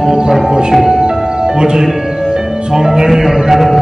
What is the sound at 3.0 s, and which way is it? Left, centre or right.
Music, centre.